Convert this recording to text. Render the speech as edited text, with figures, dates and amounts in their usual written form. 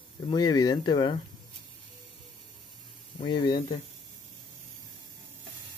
Es muy evidente, ¿verdad? Muy evidente.